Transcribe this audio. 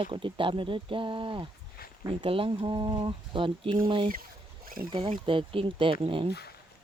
กดติดตามเลยเด้อจ้า นี่กำลังห่อตอนกิ่งใหม่ เป็นกำลังแตกกิ่งแตกแหนง